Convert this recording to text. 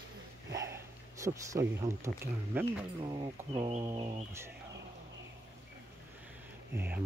숲속의 황토길을 맨발로 걸어보세요. 예.